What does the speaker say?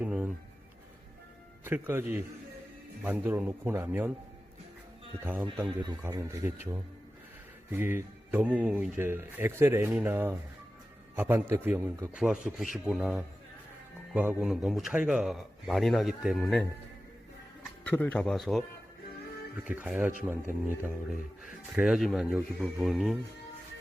는 틀까지 만들어 놓고 나면 다음 단계로 가면 되겠죠. 이게 너무 이제 엑셀N이나 아반떼 구형, 그러니까 구하스 95나 그거하고는 너무 차이가 많이 나기 때문에 틀을 잡아서 이렇게 가야지만 됩니다. 그래야지만 여기 부분이.